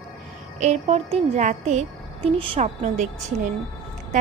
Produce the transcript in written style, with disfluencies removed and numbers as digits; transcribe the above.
এরপর দিন রাতে তিনি স্বপ্ন দেখছিলেন।